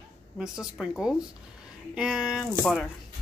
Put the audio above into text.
Mr. Sprinkles, and butter.